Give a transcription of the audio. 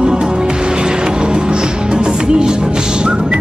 I zviždiš.